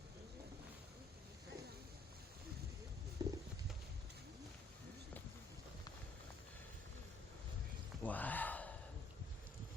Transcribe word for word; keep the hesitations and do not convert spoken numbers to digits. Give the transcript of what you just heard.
와.